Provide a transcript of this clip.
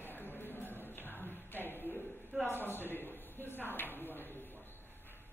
Thank you. Who else wants to do one? Who's got one you want to do for us?